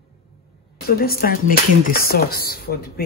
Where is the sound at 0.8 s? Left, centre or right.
Left.